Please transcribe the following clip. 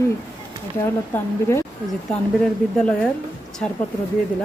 এটা হলো তানবীরের, এই যে তানবীরের বিদ্যালয়ের ছাড়পত্র দিয়ে দিলাম।